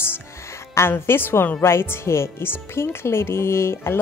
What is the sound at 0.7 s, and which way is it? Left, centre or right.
Speech, left.